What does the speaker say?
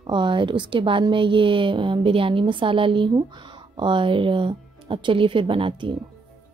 और उसके बाद मैं ये बिरयानी मसाला ली हूँ और अब चलिए फिर बनाती हूँ।